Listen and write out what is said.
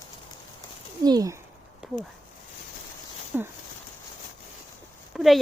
นี่ ผู้ใด